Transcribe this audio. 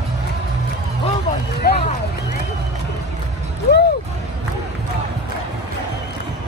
Oh my God! Woo!